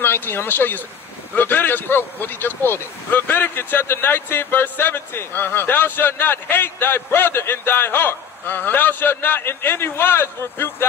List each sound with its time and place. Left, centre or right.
0.0 s speech: left